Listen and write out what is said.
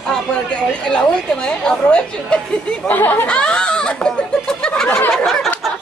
Ah, porque la última, ¿eh? Aprovechen.